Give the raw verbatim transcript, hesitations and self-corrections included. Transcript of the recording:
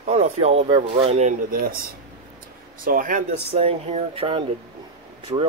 I don't know if y'all have ever run into this. So I had this thing here trying to drill.